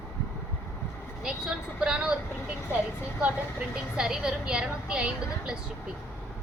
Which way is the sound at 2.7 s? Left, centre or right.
Left.